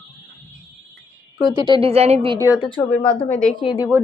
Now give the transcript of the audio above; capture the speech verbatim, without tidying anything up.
প্রতিটা ডিজাইনই ভিডিওতে ছবির মাধ্যমে দেখিয়ে দিব।